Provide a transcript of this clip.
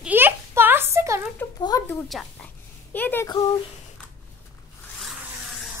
ये पास से करो तो बहुत दूर जाता है। ये देखो।